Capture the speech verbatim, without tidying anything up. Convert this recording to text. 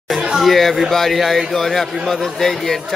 Yeah, everybody, how you doing? Happy Mother's Day. The entire